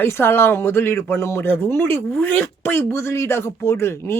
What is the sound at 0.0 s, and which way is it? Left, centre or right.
Speech, left.